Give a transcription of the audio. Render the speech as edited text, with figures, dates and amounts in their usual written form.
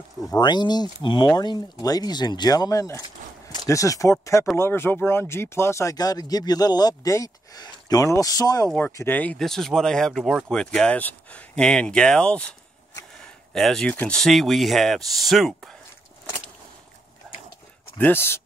Rainy morning, ladies and gentlemen. This is for pepper lovers over on G Plus. I got to give you a little update. Doing a little soil work today. This is what I have to work with, guys and gals. As you can see, we have soup. This